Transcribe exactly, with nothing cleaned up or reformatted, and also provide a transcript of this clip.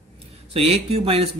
So a cube minus.